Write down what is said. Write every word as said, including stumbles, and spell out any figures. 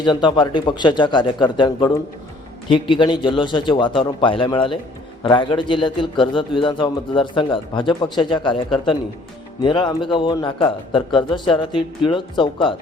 जनता party पक्षाच्या कार्यकर्त्यांकडून ठिकठिकाणी जल्लोषाचे वातावरण पाहायला मिळाले. रायगड जिल्ह्यातील कर्जत विधानसभा मतदारसंघात भाजप पक्षाच्या कार्यकर्त्यांनी नेरळ अंबिका भवन नाका तर कर्जत शहरातील टिळक चौकात.